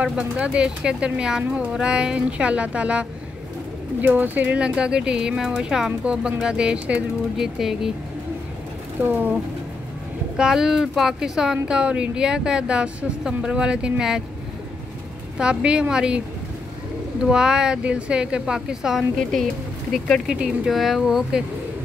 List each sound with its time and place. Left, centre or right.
0.0 s speech: centre
9.0 s speech: centre
10.3 s speech: centre
15.3 s speech: centre
17.2 s speech: centre
19.3 s speech: centre
20.2 s speech: centre